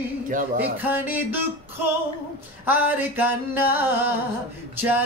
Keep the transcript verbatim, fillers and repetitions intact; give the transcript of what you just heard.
এখানে দুঃখ আর কান্না।